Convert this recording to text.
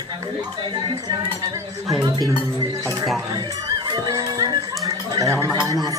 Healthy pagkain. Kaya kumakain ng.